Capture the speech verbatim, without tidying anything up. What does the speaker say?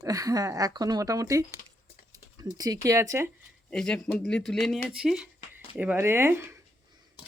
হ্যাঁ, এখন মোটামুটি ঠিকই আছে। এই যে কুঁদলি তুলে নিয়েছি, এবারে।